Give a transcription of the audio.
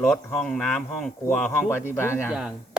รถห้องน้ำห้องครัวห้องปฏิบัติ ทุกอย่าง